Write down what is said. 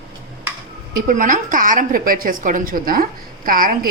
ఇప్పుడు మనం కారం ప్రిపేర్ చేసుకోవడం చూద్దాం. కారంకి.